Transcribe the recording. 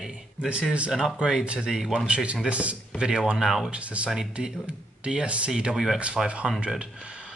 This is an upgrade to the one I'm shooting this video on now, which is the Sony DSC WX500.